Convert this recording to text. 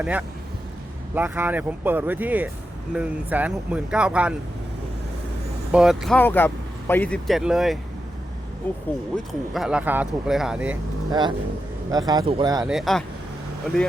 เนี้ย ราคาเนี่ยผมเปิดไว้ที่ 169,000 เปิดเท่ากับปี 17 เลย โอ้โหถูกอะราคาถูกเลยค่ะนี้นะราคาถูกเลยค่ะนี้อ่ะ วันนี้